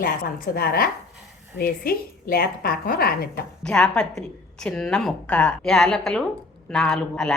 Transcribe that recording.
Glass పంచదార వేసి లేత పాకం రానిద్దాం. జాపత్రి చిన్న ముక్క, యాలకులు 4,